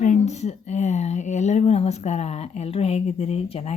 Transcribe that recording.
Friends, ಎಲ್ಲರಿಗೂ ನಮಸ್ಕಾರ. ಎಲ್ಲರೂ ಹೇಗಿದ್ದೀರಿ? ಚೆನ್ನಾಗಿ.